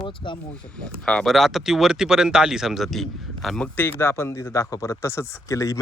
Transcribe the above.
काम होऊ शकतं. हा, बरं, आता ती वरतीपर्यंत आली समजा ती, आणि मग ते एकदा आपण तिथं दाखवा परत, तसंच केलं.